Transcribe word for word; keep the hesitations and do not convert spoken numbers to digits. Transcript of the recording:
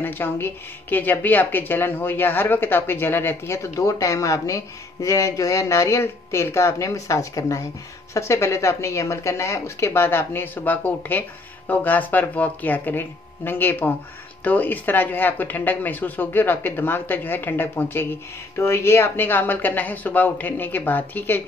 कहना चाहूँगी कि जब भी आपके जलन हो या हर वक्त आपके जलन रहती है तो दो टाइम आपने जो है नारियल तेल का आपने मसाज करना है। सबसे पहले तो आपने ये अमल करना है। उसके बाद आपने सुबह को उठे तो घास पर वॉक किया करें नंगे पाँव, तो इस तरह जो है आपको ठंडक महसूस होगी और आपके दिमाग तक जो है ठंडक पहुंचेगी। तो ये आपने का अमल करना है सुबह उठने के बाद, ठीक है।